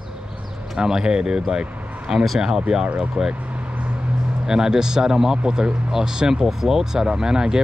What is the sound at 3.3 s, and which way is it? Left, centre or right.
Vehicle, right.